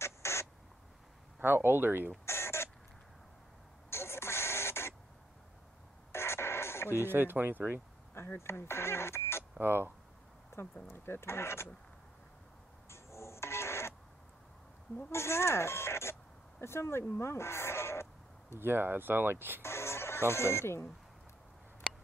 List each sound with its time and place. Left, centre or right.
0.0 s rodents: left
1.4 s speech: right
2.2 s rodents: left
3.9 s radio: left
6.1 s music: left
7.1 s speech: right
8.1 s speech: left
9.6 s speech: right
10.5 s speech: left
12.9 s a sound: left
15.0 s speech: left
18.6 s speech: right
19.6 s speech: left